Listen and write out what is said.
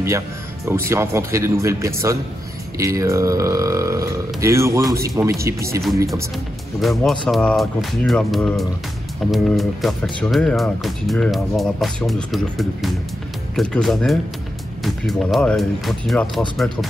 Bien aussi rencontrer de nouvelles personnes et heureux aussi que mon métier puisse évoluer comme ça. Eh ben moi, ça continue à me perfectionner, hein, à continuer à avoir la passion de ce que je fais depuis quelques années. Et puis voilà, et continuer à transmettre.